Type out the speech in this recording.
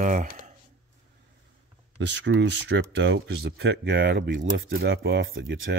The screws stripped out because the pickguard will be lifted up off the guitar.